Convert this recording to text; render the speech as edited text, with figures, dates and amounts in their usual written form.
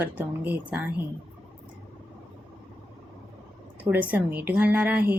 परतवून घ्यायचा आहे. थोडंसं मीठ घालणार आहे.